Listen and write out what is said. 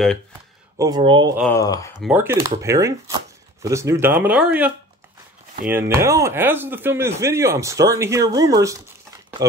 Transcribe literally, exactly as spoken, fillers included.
Overall, uh, market is preparing for this new Dominaria. And now, as of the filming this video, I'm starting to hear rumors of